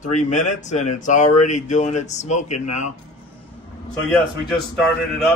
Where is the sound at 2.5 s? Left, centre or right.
Left.